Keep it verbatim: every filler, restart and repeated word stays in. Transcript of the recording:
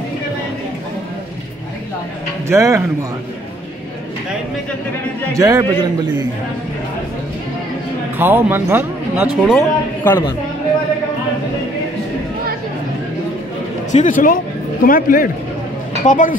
जय हनुमान, जय बजरंगबली। खाओ मन भर, ना छोड़ो कड़ भर। सीधे चलो, तुम्हारी प्लेट पापा के।